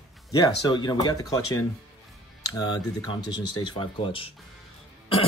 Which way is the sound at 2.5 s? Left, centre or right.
Centre.